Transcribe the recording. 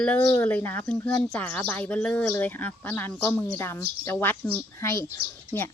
เลอร์เลยนะเพื่อนๆจ๋าใบเบ้อเร่อเลยอ่ะป้านันก็มือดำจะวัดให้เนี่ย